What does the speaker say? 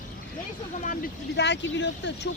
Neyse o zaman bir dahaki vlogta çok